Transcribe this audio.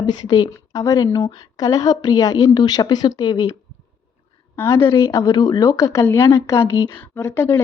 ಲಭಿಸಿದೆ. ಅವರನ್ನು ಕಲಹಪ್ರಿಯ ಎಂದು ಶಪಿಸುತ್ತೇವೆ. ಆದರೆ ಅವರು ಲೋಕ ಕಲ್ಯಾಣಕ್ಕಾಗಿ ವ್ರತಗಳಲ್ಲಿ.